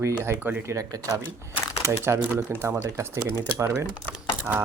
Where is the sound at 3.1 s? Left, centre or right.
Right.